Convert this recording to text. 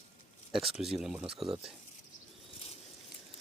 Ексклюзивне, можна сказати.